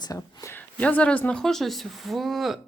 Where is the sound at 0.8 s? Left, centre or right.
Centre.